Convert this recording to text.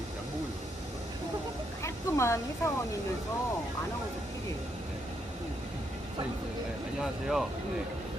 양복을 입었어요. 깔끔한 회사원이면서 아나운서 필이에요. 네, 안녕하세요. 네.